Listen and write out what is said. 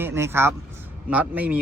นะครับน็อตไม่มี